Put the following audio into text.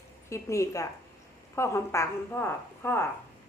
คลิปนี้ก็ พ่อหอมปากหอมพ่อ